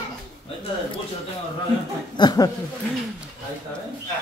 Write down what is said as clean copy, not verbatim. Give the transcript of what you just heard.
Ahorita del buche lo tengo agarrado. Ahí está, ¿ven?